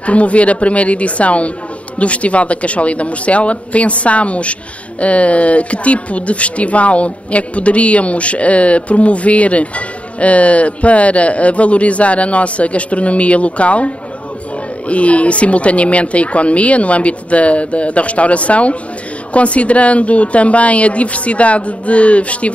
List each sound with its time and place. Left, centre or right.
0.0 s speech: left